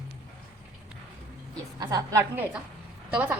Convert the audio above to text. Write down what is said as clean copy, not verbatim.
Yes, असा लाटून घ्यायचा. तवा चांगला.